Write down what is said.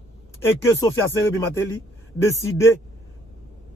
E ke Sophia Saint-Rémy Martelly deside.